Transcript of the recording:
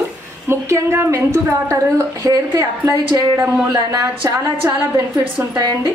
ముఖ్యంగా మెంతు వాటర్ హెయిర్కి అప్లై చేయడం మూలన చాలా చాలా బెనిఫిట్స్ ఉంటాయండి.